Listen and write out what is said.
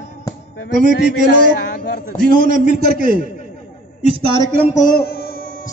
Committee के लोग जिन्होंने मिलकर के इस कार्यक्रम को।